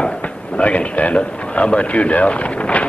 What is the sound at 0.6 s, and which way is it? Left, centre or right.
A man's voice, left.